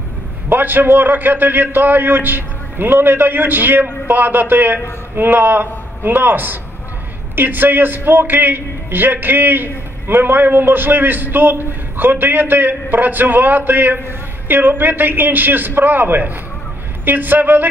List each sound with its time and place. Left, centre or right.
0.5 s a man's voice: right